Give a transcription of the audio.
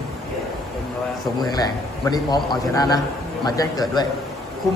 เต็มร้อย สมบูรณ์แข็งแรง วันนี้พร้อมเอาชนะนะ มาแจ้งเกิดด้วย